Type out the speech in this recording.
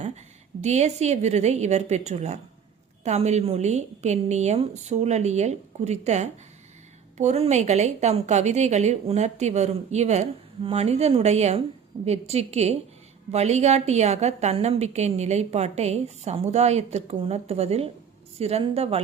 தேசிய விருதை இவர் பெற்றுள்ளார். தமிழ் மொழி, பெண்ணியம், சூழலியல் குறித்த பொருண்மைகளை தம் கவிதைகளில் உணர்த்தி வரும் இவர் மனிதனுடைய வெற்றிக்கு வழிகாட்டியாக தன்னம்பிக்கை நிலைப்பாட்டை சமுதாயத்திற்கு உணர்த்துவதில் சிறந்த.